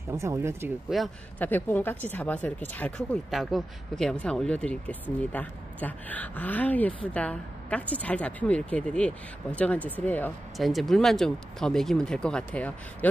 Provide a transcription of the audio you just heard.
영상 올려드리고 있고요. 자, 백봉은 깍지 잡아서 이렇게 잘 크고 있다고 이렇게 영상 올려드리겠습니다. 자, 아, 예쁘다. 깍지 잘 잡히면 이렇게 애들이 멀쩡한 짓을 해요. 자, 이제 물만 좀 더 먹이면 될 것 같아요.